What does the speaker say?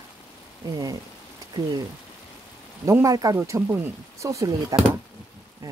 예, 그 녹말가루 전분 소스를 여기다가.